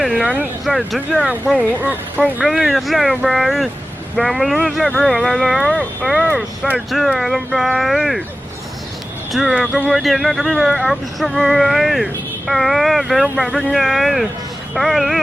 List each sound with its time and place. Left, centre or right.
0.6 s speech: centre
1.5 s speech: right
2.4 s speech: centre
9.3 s speech: centre